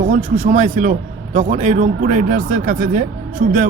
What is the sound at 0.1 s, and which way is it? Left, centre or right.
A man's voice, right.